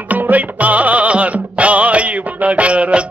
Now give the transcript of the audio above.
உரைத்தார் தாயிப் நகர.